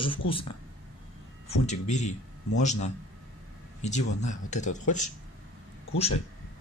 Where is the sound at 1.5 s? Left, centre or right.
Centre.